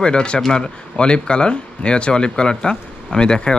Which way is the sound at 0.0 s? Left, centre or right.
Left.